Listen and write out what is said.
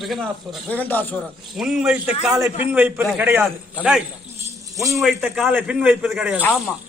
விகடாசுரன். விகண்டாசுரன். முன் வைத்த காலை பின் வைப்பது கிடையாது. முன் வைத்த காலை பின் வைப்பது கிடையாது. ஆமா.